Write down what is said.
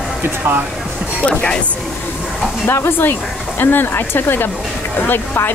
It's hot. Look, guys. That was like, and then I took like 5